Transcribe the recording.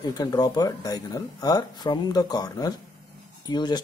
You can drop a diagonal, or from the corner you just